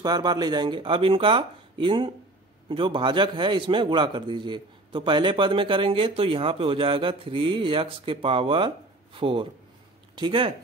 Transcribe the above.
Square बाहर ले जाएंगे। अब इनका इन जो भाजक है इसमें गुणा कर दीजिए, तो पहले पद में करेंगे तो यहाँ पे हो जाएगा 3x के पावर 4, ठीक है।